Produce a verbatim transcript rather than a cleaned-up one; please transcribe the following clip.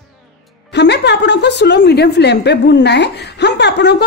हमें पापड़ों को slow medium flame पे भूनना है। हम पापड़ों को।